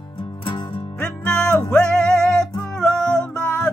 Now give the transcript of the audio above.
Been that way for all my